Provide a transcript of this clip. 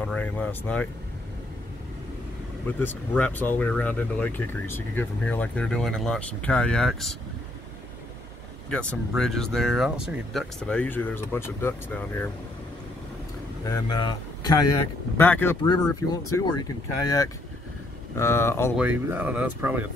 Rain last night. But this wraps all the way around into Lake Hickory, so you can go from here like they're doing and launch some kayaks. Got some bridges there. I don't see any ducks today. Usually there's a bunch of ducks down here. And kayak back up river if you want to, or you can kayak all the way. I don't know, it's probably a